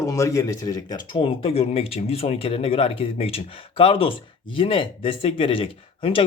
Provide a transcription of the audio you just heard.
Onları yerleştirecekler. Çoğunlukta görünmek için, Wilson ilkelerine göre hareket etmek için. Kardos yine destek verecek. Hınçak.